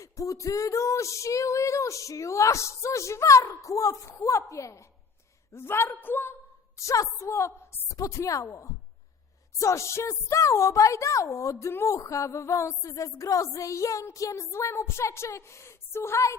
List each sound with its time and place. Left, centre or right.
0.0 s a woman's voice: left
6.7 s speech: left